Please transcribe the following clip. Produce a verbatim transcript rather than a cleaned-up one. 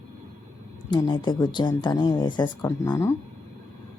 నేనైతే గుజ్జు అంతానే వేసేసుకుంటున్నాను.